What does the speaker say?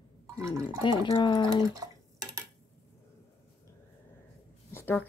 And let that dry. It's dark.